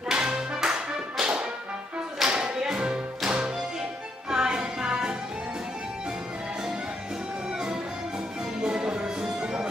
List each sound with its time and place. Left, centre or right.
0.1 s music: centre
7.5 s music: centre